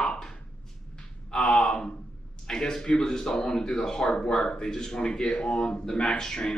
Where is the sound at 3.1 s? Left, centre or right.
Centre.